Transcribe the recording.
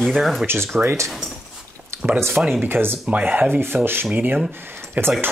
Either, which is great. But it's funny because my heavy fill Schmedium, it's like